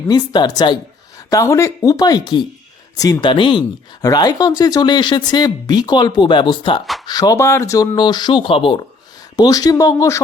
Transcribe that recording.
নিস্তার চাই। তাহলে উপায় কি? চিন্তা নেই, রায়গঞ্জে চলে এসেছে বিকল্প ব্যবস্থা। সবার জন্য সুখবর। পশ্চিমবঙ্গ।